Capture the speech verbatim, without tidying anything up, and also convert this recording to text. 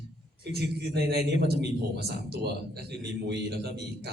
คือคือคือในในนี้มันจะมีโผล่มาสามตัว ก็คือมีมุยแล้วก็มีก